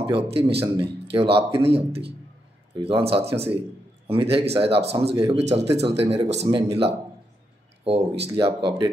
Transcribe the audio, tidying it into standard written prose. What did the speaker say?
पे होती है मिशन में, केवल आपकी नहीं होती। तो विद्वान साथियों से उम्मीद है कि शायद आप समझ गए हो कि चलते चलते मेरे को समय मिला और इसलिए आपको अपडेट।